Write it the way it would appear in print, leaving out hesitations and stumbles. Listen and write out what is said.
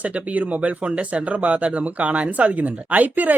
Setup ഈ ഒരു mobile ഫോണിന്റെ സെന്റർ ഭാഗത്തായിട്ട് നമുക്ക് കാണാനും സാധിക്കുന്നുണ്ട്. IP.